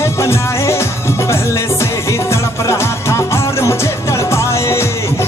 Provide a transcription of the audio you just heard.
बनाए, पहले से ही तड़प रहा था और मुझे तड़पाए।